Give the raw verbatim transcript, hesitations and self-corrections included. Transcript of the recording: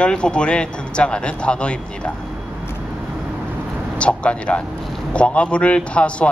부분에 등장하는 단어입니다. 적간이란 광화문을 파수한